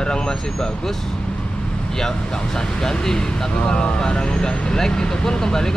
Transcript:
Barang masih bagus ya nggak usah diganti, tapi kalau barang udah jelek itu pun kembali.